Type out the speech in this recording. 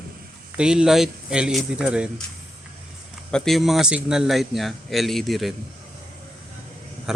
Tail light, LED na rin. Pati yung mga signal light niya, LED rin.